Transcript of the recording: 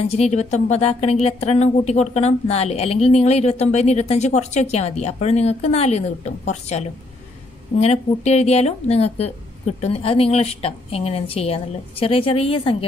25-ന് 29 ആക്കണമെങ്കിൽ എത്ര എണ്ണം കൂട്ടി കൊടുക്കണം? 4. അല്ലെങ്കിൽ നിങ്ങൾ 29-ന് 25 കുറച്ച് നോക്കിയാൽ മതി, അപ്പോഴും നിങ്ങൾക്ക് 4 എന്ന് കിട്ടും. കുറച്ചാലും ഇങ്ങനെ കൂട്ടി എഴുതിയാലും നിങ്ങൾക്ക് കിട്ടും. അത് നിങ്ങളിഷ്ടം എങ്ങനെയാണ് ചെയ്യാന്നുള്ളത്. ചെറിയ ചെറിയ സംഖ്യ.